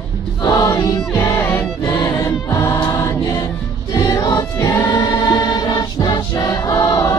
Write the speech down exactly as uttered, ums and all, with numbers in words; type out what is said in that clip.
Twoim pięknem, Panie, Ty otwierasz nasze oczy.